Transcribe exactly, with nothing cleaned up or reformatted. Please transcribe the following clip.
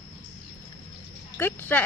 Kích rễ.